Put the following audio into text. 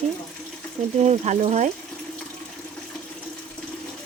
কিন্তু ভালো হয়।